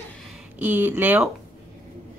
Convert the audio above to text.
Y Leo.